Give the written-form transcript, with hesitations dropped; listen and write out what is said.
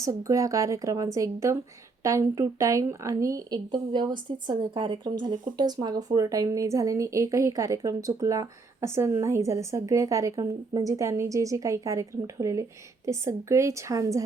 सगळ्या कार्यक्रमांचं एकदम time to time आणि एकदम व्यवस्थित सगळे कार्यक्रम झाले. कुठंच मागं पुढं टाईम नाही झाले आणि एकही कार्यक्रम चुकला असं नाही झालं. सगळे कार्यक्रम म्हणजे त्यांनी जे जे काही कार्यक्रम ठेवलेले ते सगळे छान झाले.